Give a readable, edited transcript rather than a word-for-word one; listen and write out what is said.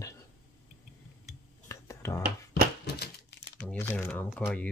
Cut that off. I'm using an Umpqua.